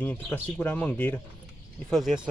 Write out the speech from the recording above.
Aqui para segurar a mangueira e fazer essa.